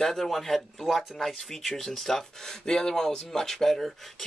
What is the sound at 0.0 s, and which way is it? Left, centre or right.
A man's voice, centre.